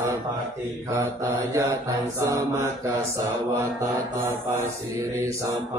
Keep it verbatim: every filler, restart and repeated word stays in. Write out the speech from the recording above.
ปฏิคตายะทังสมกสาวตาตาปาสิริสัมป